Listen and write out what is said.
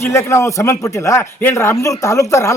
ಜಿಲ್ಲೆಗೆ ನಾವು ಸಂಬಂಧಪಟ್ಟಿಲ್ಲ. ಏನು ರಾಮದುರ್ಗ ತಾಲೂಕ್ದಾರ?